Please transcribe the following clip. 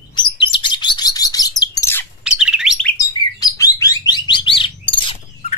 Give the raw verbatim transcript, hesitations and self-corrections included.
(no speech)